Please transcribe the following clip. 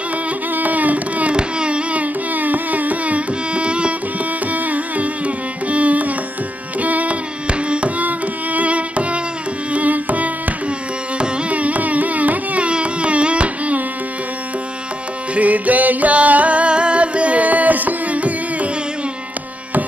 Hridayaveshini.